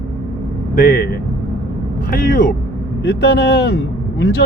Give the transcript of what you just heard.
네, 86. 일단은 운전.